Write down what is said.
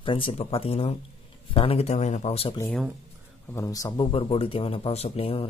Friends, இப்போ பார்த்தீங்கன்னா ஃபேனுக்கு தேவையான பவர் சப்ளையும் அப்புறம் சப்வூஃபர் போர்டுக்கு தேவையான பவர் சப்ளையும்.